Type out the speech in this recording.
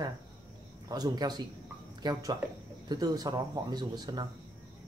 Họ dùng keo xịn, keo chuẩn. Thứ tư, sau đó họ mới dùng cái sơn nong.